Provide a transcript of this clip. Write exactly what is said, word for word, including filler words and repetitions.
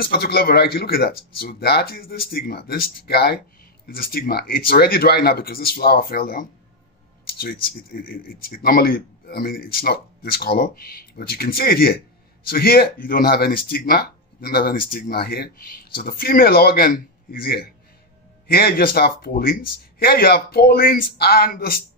This particular variety, look at that. So that is the stigma. This guy is the stigma. It's already dry now because this flower fell down. So it's it, it, it, it normally, I mean, it's not this color, but you can see it here. So here you don't have any stigma. You don't have any stigma here. So the female organ is here. Here you just have pollens. Here you have pollens and the